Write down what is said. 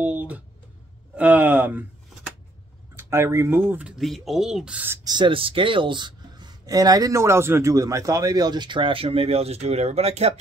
I removed the old set of scales, and I didn't know what I was going to do with them. I thought maybe I'll just trash them, maybe I'll just do whatever. But I kept